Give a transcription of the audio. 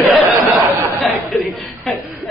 I'm kidding.